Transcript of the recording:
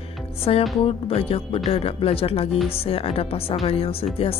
Saya pun banyak benda nak belajar lagi. Saya ada pasangan yang sentiasa.